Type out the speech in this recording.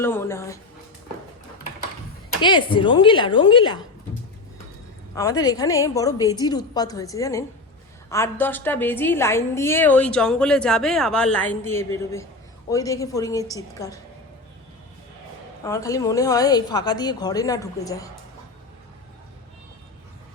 মনে হয়। কে এসছে? রঙ্গিলা, রঙ্গিলা। আমাদের এখানে বড় বেজির উৎপাত হয়েছে জানেন। 8-10টা বেজি লাইন দিয়ে ওই জঙ্গলে যাবে, আবার লাইন দিয়ে বেরোবে। ওই দেখে ফড়িংয়ের চিৎকার। আমার খালি মনে হয় এই ফাঁকা দিয়ে ঘরে না ঢুকে যায়।